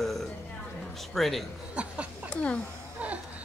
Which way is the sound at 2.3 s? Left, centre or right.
Centre.